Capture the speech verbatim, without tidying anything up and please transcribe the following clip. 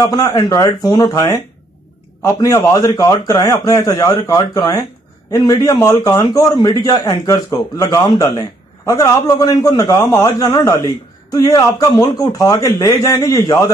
अपना Android phone उठाएं, अपनी आवाज रिकॉर्ड कराएं, अपना एहतजाज रिकॉर्ड कराएं, इन मीडिया मालकान को और मीडिया एंकर्स को लगाम डालें। अगर आप लोगों ने इनको लगाम आज ना ना डाली तो ये आपका मुल्क उठा के ले जाएंगे, ये याद।